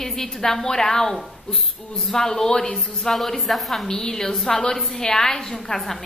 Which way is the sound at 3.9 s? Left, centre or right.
Centre.